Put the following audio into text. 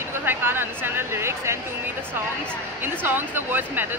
Because I can't understand the lyrics, and to me in the songs the words matter.